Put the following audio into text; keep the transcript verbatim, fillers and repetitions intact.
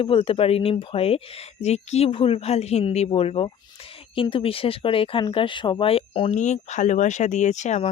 বলতে পারিনি ভয়ে যে কী ভুলভাল হিন্দি বলবো। কিন্তু বিশ্বাস করে এখানকার সবাই অনেক ভালোবাসা দিয়েছে আমাকে।